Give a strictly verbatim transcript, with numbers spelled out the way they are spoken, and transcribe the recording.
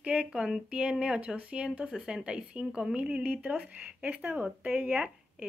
Que contiene ochocientos sesenta y cinco mililitros. Esta botella.